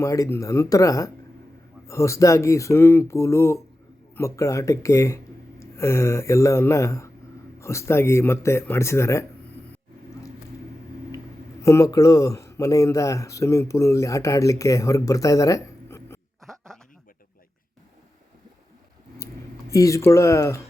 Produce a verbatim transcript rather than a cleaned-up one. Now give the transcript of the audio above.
ಮಾಡಿದ ನಂತರ ಹೊಸದಾಗಿ ಸ್ವಿಮ್ಮಿಂಗ್ ಪೂಲು, ಮಕ್ಕಳ ಆಟಕ್ಕೆ ಎಲ್ಲವನ್ನು ಹೊಸದಾಗಿ ಮತ್ತೆ ಮಾಡಿಸಿದ್ದಾರೆ. ಮೊಮ್ಮಕ್ಕಳು ಮನೆಯಿಂದ ಸ್ವಿಮ್ಮಿಂಗ್ ಪೂಲ್ನಲ್ಲಿ ಆಟ ಆಡಲಿಕ್ಕೆ ಹೊರಗೆ ಬರ್ತಾ ಇದ್ದಾರೆ. ಈಜುಕೊಳ.